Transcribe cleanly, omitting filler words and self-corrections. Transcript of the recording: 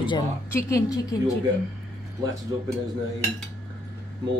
Dyan. Chicken, chicken, chicken. You'll Get lettered up in his name. More.